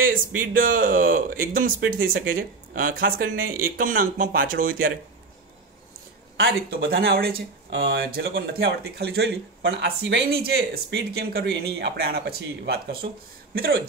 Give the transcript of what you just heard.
Speed એકદમ speed થઈ શકે છે, ખાસ કરીને એકમના અંકમાં પાંચડો હોય ત્યારે. આ રીત તો બધાને આવડે છે, જે લોકો નથી આવડતી ખાલી જોઈ લી, પણ આ સિવાયની જે સ્પીડ કેમ કરવી એની આપણે આના પછી વાત કરશું મિત્રો.